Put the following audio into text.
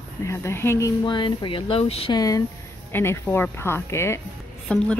They have the hanging one for your lotion and a 4-pocket. Some little